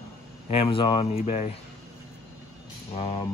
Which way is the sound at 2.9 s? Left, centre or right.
Centre.